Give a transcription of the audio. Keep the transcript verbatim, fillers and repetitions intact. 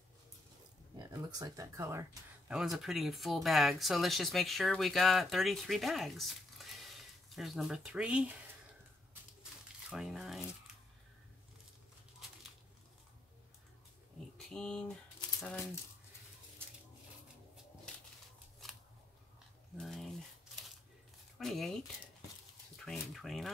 Yeah, it looks like that color. That one's a pretty full bag. So let's just make sure we got thirty-three bags. There's number three, twenty-nine, eighteen, seven, nine, twenty-eight, so twenty-eight and twenty-nine.